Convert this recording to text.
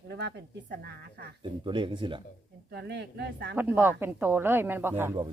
หรือว่าเป็นปริศนาค่ะ เป็นตัวเลขจังซี่ล่ะ เป็นตัวเลขเลยสาม เพิ่นบอกเป็นโตเลยแม่นบ่ค่ะ แม่นบอก